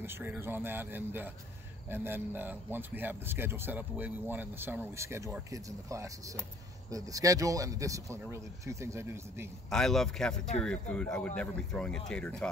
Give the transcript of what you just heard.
Administrators on that, and then once we have the schedule set up the way we want it in the summer, we schedule our kids in the classes. So the schedule and the discipline are really the two things I do as the dean. I love cafeteria food. I would never be throwing a tater tot.